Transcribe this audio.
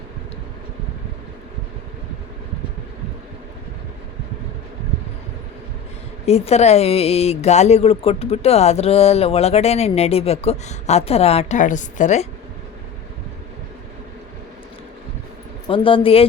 ಈ ಥರ ಈ ಗಾಲಿಗಳು ಕೊಟ್ಬಿಟ್ಟು ಅದರಲ್ಲಿ ಒಳಗಡೆನೇ ನಡಿಬೇಕು, ಆ ಥರ ಆಟ ಆಡಿಸ್ತಾರೆ. ಒಂದೊಂದು ಏಜ್.